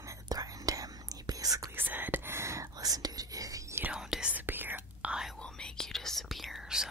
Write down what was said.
threatened him. He basically said, listen dude, if you don't disappear, I will make you disappear. So.